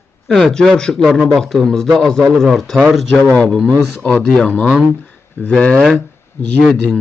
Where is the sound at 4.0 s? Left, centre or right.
Left.